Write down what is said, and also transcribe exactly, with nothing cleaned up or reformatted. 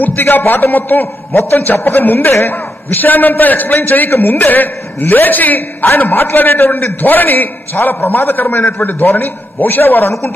పూర్తిగా పాఠం మొత్తం మొత్తం చెప్పక ముందే, విషయాన్నంతా ఎక్స్ప్లెయిన్ చేయక ముందే లేచి ఆయన మాట్లాడేటటువంటి ధోరణి చాలా ప్రమాదకరమైనటువంటి ధోరణి. బహుశా వారు అనుకుంటున్నారు.